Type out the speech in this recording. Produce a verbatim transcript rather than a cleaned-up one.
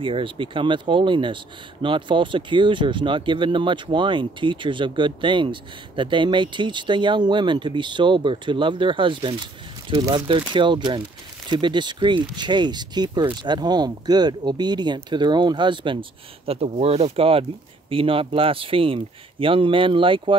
As becometh holiness, not false accusers, not given to much wine, teachers of good things, that they may teach the young women to be sober, to love their husbands, to love their children, to be discreet, chaste, keepers at home, good, obedient to their own husbands, that the word of God be not blasphemed. Young men likewise.